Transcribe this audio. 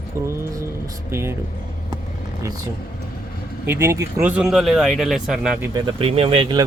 Cruise speed ఇది దీనికి cruise ఉందో లేదో ఐడియా లేదు సార్ నాకు. ఈ పెద్ద ప్రీమియం వెహికల్.